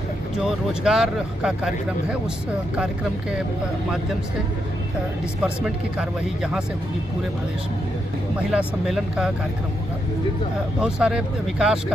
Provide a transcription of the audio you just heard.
जो रोजगार का कार्यक्रम है उस कार्यक्रम के माध्यम से डिसबर्समेंट की कार्रवाई यहाँ से होगी पूरे प्रदेश में। महिला सम्मेलन का कार्यक्रम होगा, बहुत सारे विकास का।